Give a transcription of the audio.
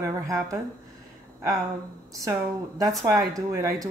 Whatever happened. So that's why I do it. I do